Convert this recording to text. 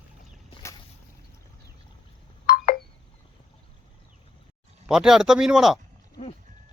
Party അടുത്ത മീൻ വേണോ?